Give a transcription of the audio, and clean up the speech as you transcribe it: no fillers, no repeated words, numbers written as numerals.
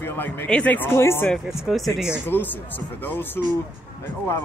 Feel like making It's exclusive. Exclusive to here. Exclusive. So for those who like, oh, I